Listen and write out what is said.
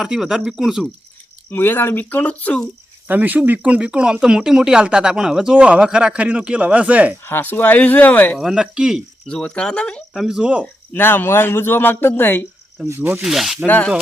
તારથી વધારે બીકુણ છું. હું એ તાણે બીકણ જ છું. તમે શું બીકુણ બીકુણ, આમ તો મોટી મોટી હાલતા હતા, પણ હવે જુઓ, હવે ખરા ખરીનો કેલ હવે છે. હાસુ આવ્યું છે હવે. હવે નક્કી. જુઓ તો ખરા તમે. તમે જુઓ. ના, હું જોવા માંગતો જ નહીં. તમે જુઓ કે લ્યા, નકર તો.